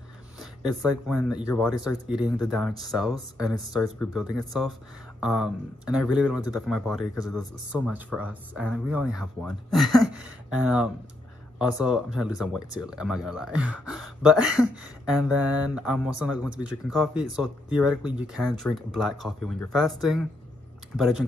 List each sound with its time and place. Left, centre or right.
0.4 s speech: centre